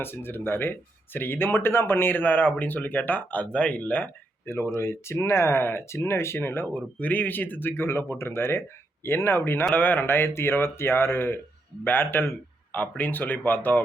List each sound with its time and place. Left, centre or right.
0.0 s speech: left
4.4 s speech: left